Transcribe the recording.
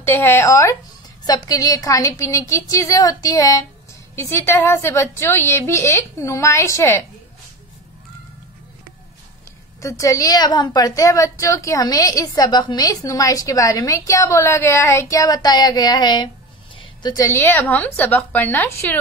हैं और सबके लिए खाने पीने की चीजें होती है। इसी तरह से बच्चों ये भी एक नुमाइश है। तो चलिए अब हम पढ़ते हैं बच्चों कि हमें इस सबक में इस नुमाइश के बारे में क्या बोला गया है, क्या बताया गया है। तो चलिए अब हम सबक पढ़ना शुरू।